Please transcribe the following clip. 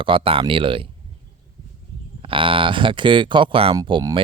ก็ตามนี้เลย คือข้อความผมไม่